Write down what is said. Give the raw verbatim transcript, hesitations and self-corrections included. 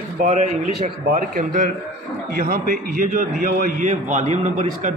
अखबार है, इंग्लिश अखबार के अंदर यहाँ पे ये जो दिया हुआ ये वॉल्यूम नंबर इसका।